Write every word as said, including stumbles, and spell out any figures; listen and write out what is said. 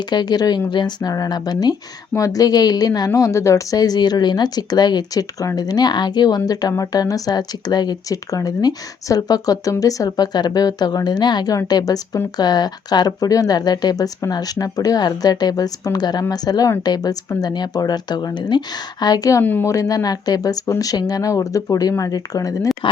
ಬೇಕಾಗಿರೋ ಇಂಗ್ರೀಡಿಯೆಂಟ್ಸ್ ನೋಡೋಣ ಬನ್ನಿ. ಮೊದಲಿಗೆ ಇಲ್ಲಿ ನಾನು ಒಂದು ದೊಡ್ಡ ಸೈಜ್ ಈರುಳ್ಳಿನ ಚಿಕ್ಕದಾಗಿ ಹೆಚ್ಚಿಟ್ಕೊಂಡಿದ್ದೀನಿ. ಹಾಗೆ ಒಂದು ಟೊಮೊಟೊನು ಸಹ ಚಿಕ್ಕದಾಗಿ ಹೆಚ್ಚಿಟ್ಕೊಂಡಿದ್ದೀನಿ. ಸ್ವಲ್ಪ ಕೊತ್ತಂಬರಿ, ಸ್ವಲ್ಪ ಕರಿಬೇವು ತೊಗೊಂಡಿದ್ದೀನಿ. ಹಾಗೆ ಒಂದು ಟೇಬಲ್ ಸ್ಪೂನ್ ಖಾರ ಪುಡಿ, ಒಂದು ಅರ್ಧ ಟೇಬಲ್ ಸ್ಪೂನ್ ಅರಿಶಿನ ಪುಡಿ, ಅರ್ಧ ಟೇಬಲ್ ಸ್ಪೂನ್ ಗರಂ ಮಸಾಲ, ಒಂದು ಟೇಬಲ್ ಸ್ಪೂನ್ ಧನಿಯಾ ಪೌಡರ್ ತೊಗೊಂಡಿದ್ದೀನಿ. ಹಾಗೆ ಒಂದು ಮೂರಿಂದ ನಾಲ್ಕು ಟೇಬಲ್ ಸ್ಪೂನ್ ಶೇಂಗಾನ ಹುರಿದು ಪುಡಿ ಮಾಡಿಟ್ಕೊಂಡಿದ್ದೀನಿ.